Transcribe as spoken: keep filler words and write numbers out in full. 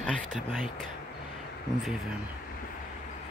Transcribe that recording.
Ach, ta bajka. Mówię wam.